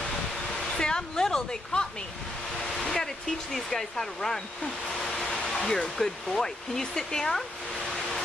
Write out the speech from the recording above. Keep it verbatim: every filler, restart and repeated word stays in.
Say, I'm little, they caught me. You gotta teach these guys how to run. You're a good boy. Can you sit down?